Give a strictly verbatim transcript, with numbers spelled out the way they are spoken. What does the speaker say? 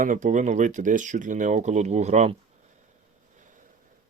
Мене повинно вийти десь чуть ли не около двох грам.